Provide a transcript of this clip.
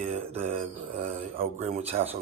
The old Greenwood's house on.